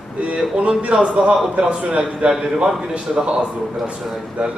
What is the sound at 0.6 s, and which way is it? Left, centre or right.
Speech, right.